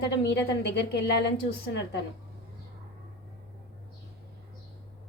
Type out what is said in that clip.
మీరే తన దగ్గరికి వెళ్ళాలని చూస్తున్నారు తను.